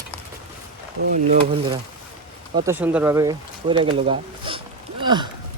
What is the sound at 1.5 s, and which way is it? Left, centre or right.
Speech, centre.